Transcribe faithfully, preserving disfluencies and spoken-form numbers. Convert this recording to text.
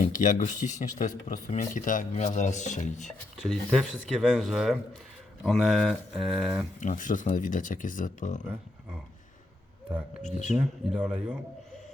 Miękki. Jak go ściśniesz, to jest po prostu miękki, tak jakby miał zaraz strzelić. Czyli te wszystkie węże, one... E, No, w środku nawet widać, jak jest zapo... O, tak, widzicie? Ile oleju?